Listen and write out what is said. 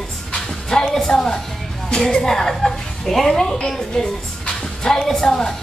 Tighten this all up. Do this now. You hear me? In this business. Tighten this all up.